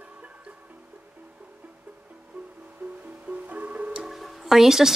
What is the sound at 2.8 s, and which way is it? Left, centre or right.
Music, right.